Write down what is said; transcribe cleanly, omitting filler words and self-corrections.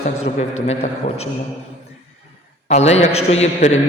Так зробив, то ми так хочемо. Але якщо є переміна,